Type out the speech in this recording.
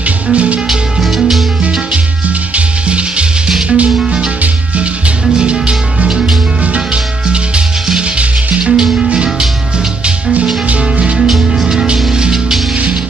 (no speech)